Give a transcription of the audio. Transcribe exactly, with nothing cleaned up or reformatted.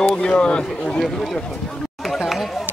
Såg jag.